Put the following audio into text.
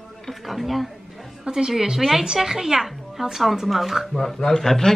Dat kan, ja. Wat is er, Jus? Wil jij iets zeggen? Ja, hij had zijn hand omhoog. Maar luister. Hij blijft.